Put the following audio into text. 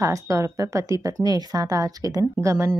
खास तौर पर पति पत्नी एक साथ आज के दिन गमन।